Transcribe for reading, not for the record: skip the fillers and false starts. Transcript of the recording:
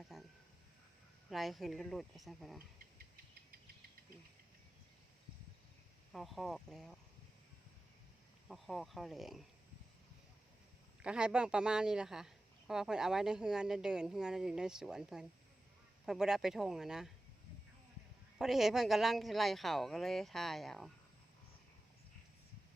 ซั่น ไล่ขึ้นลุดๆ ว่าซั่นเพิ่นว่า เข้าคอกแล้ว เข้าคอกเข้าแหลง ก็ให้เบิ่งประมาณนี้แหละค่ะ เพราะว่าเพิ่นเอาไว้ในเฮือน ในเดิ่นเฮือน อยู่ในสวนเพิ่น เพิ่นบ่ได้เอาไปท่งอะนะ พอดีเห็นเพิ่นกำลังสิไล่เข้าก็เลยถ่ายเอา